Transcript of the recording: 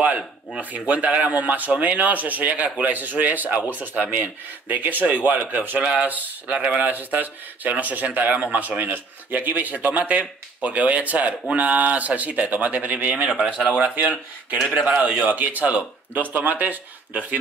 Igual, unos 50 gramos más o menos, eso ya calculáis, eso es a gustos también. De queso igual, que son las rebanadas estas, serán unos 60 gramos más o menos. Y aquí veis el tomate, porque voy a echar una salsita de tomate primero para esa elaboración, que lo he preparado yo. Aquí he echado dos tomates, 200